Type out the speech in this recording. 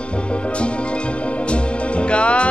(no speech)